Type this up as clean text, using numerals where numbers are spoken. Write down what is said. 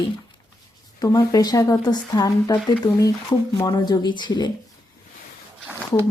তোমার পেশাগত স্থানটাতে তুমি খুব মনোযোগী ছিলে, খুব।